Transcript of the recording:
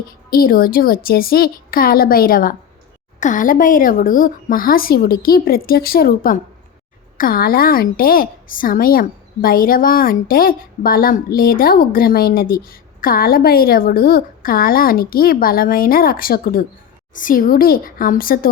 ఈరోజు వచ్చేసి కాలభైరవ. కాలభైరవుడు మహాశివుడికి ప్రత్యక్ష రూపం. కాల అంటే సమయం, భైరవ అంటే బలం లేదా ఉగ్రమైనది. కాలభైరవుడు కాలానికి బలమైన రక్షకుడు. శివుడి అంశతో.